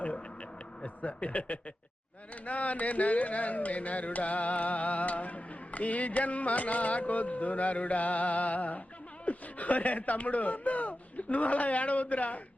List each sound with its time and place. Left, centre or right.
1.0 s speech: left